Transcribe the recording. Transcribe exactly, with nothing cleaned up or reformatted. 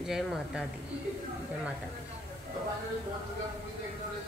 जय माता दी, जय माता दी।